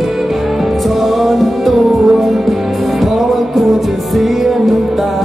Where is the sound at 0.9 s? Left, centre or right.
Centre.